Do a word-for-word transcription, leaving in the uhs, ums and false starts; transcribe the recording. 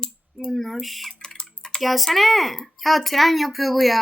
Bunlar. Gelsene. Ya tren yapıyor bu ya.